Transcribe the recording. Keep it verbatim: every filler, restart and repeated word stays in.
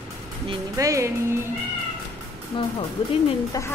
ନିନି ବାୟାଣୀ, ମୋ ହଗୁରି ନିନି।